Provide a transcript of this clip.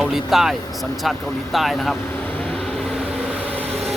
าหลีใต้ สัญชาติเกาหลีใต้นะครับ